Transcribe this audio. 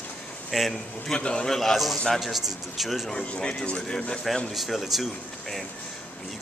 And what people don't realize is not just the children who are going through it, their families feel it too. And when you